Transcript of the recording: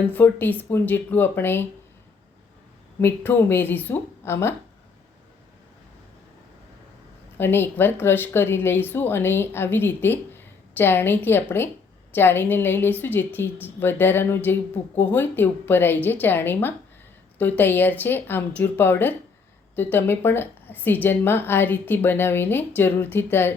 1/4 teaspoon જેટલું આપણે મીઠું ઉમેરીશું આમાં અને એકવાર ક્રશ કરી લઈશું અને આવી રીતે ચાળણીથી આપણે ચાળીને લઈ લઈશું, જેથી વધારાનો જે ભૂકો હોય તે ઉપર આવી જાય ચાળણીમાં. તો તૈયાર છે આમચૂર પાવડર. તો તમે પણ સિઝનમાં આ રીતે બનાવીને જરૂરથી.